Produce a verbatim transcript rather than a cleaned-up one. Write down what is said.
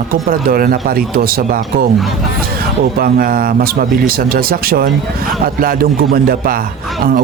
Komprador na parito sa Bacong upang ah, mas mabilis ang transaksyon at lalong gumanda pa ang.